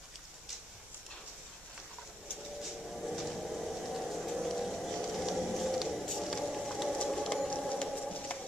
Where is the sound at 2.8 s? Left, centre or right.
Centre.